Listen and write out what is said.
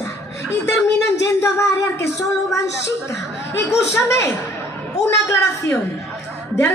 Y terminan yendo a bares al que solo van chicas. Y escúchame, una aclaración. De